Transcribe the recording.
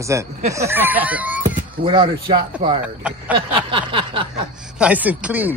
Without a shot fired. Nice and clean.